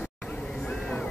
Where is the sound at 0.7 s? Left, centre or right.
Centre.